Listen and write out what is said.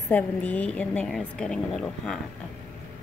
78 in there. It's getting a little hot.